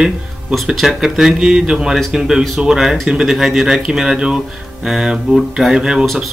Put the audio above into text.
उस पर चेक करते हैं कि जो हमारे स्क्रीन पे अभी शो हो रहा है, स्क्रीन पे दिखाई दे रहा है कि मेरा जो बूट ड्राइव है वो सब।